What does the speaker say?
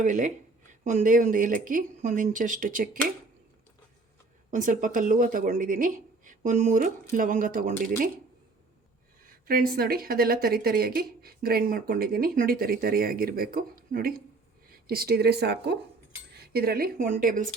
ಎಲೆ, ಒಂದೇ ಒಂದು ಏಲಕ್ಕಿ, 1 ಇಂಚಷ್ಟು ಚಕ್ಕೆ, ಒಂದು ಸ್ವಲ್ಪ ಕಲ್ಲುವ ತೊಗೊಂಡಿದ್ದೀನಿ, ಒಂದು 3 ಲವಂಗ ತೊಗೊಂಡಿದ್ದೀನಿ. ಫ್ರೆಂಡ್ಸ್ ನೋಡಿ, ಅದೆಲ್ಲ ತರಿ ತರಿಯಾಗಿ ಗ್ರೈಂಡ್ ಮಾಡ್ಕೊಂಡಿದ್ದೀನಿ. ನೋಡಿ, ತರಿ ತರಿಯಾಗಿರಬೇಕು. ನೋಡಿ, ಇಷ್ಟಿದ್ರೆ ಸಾಕು. ಇದರಲ್ಲಿ 1 ಟೇಬಲ್.